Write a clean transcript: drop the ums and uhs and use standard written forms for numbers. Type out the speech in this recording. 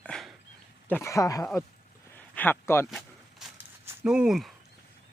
จะพาเอา หักก่อน นู่น